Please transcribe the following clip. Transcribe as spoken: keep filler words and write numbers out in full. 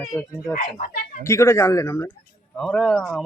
কেউ চিনতে পারছে না। কি করে জানলেন আমরা? আমরা।